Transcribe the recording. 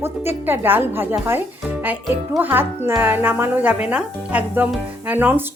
প্রত্যেকটা ডাল ভাজা হয়, একটু হাত নামানো যাবে না, একদম নন।